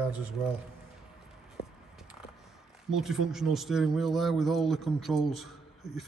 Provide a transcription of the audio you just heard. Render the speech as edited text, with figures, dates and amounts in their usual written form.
As well. Multifunctional steering wheel there with all the controls at your